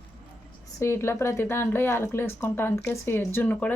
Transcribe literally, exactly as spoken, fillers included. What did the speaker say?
స్వీట్లో ప్రతి దాంట్లో యాలకులు వేసుకుంటాం, అందుకే స్వీట్ జున్ను కూడా.